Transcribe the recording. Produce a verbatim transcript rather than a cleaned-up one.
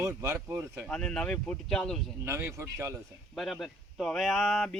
ભરપૂર છે. અને નવી ફૂટ ચાલુ છે. નવી ફૂટ ચાલુ છે. બરાબર. તો હવે આ.